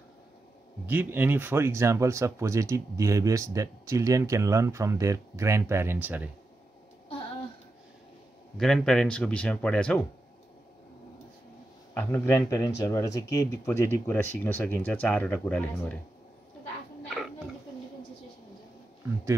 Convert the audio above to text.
Give any four examples of positive behaviors that children can learn from their grandparents अरे। Grand प्यारेन्ट्सको विषयमा पढेका छौ? आफ्नो ग्रान्ड प्यारेन्ट्सहरूबाट चाहिँ के पोजिटिभ कुरा सिक्न सकिन्छ, चारवटा कुरा लेख्नु अरे। त्यो त आफ्नो आफ्नै different different situation हुन्छ नि। त्यो।